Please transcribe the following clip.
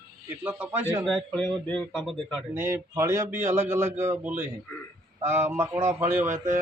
એટલે તપાસ્યો ને. એક ફળિયામાં બે કામો દેખાડે. ને ફળિયા બી અલગ અલગ બોલે છે. આ મકવાણા ફળિયો હોય તો.